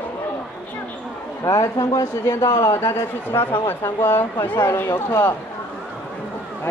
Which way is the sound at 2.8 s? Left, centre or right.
Left.